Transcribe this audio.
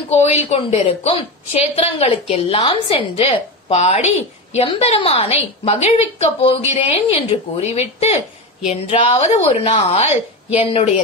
கோயில் கொண்டிருக்கும் கஷேத்திரங்களுக்கெல்லாம் சென்று பாடி எம்பெருமானை மகிழ்விக்கப் போகிறேன் என்று கூறிவிட்டு, என்றாவது ஒரு நாள் என்னுடைய